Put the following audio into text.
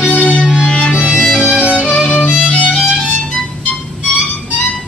(no speech)